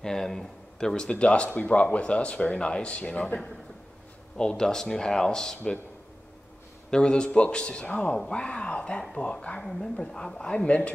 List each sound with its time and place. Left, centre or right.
0.0 s speech: centre
4.4 s speech: centre
6.9 s speech: centre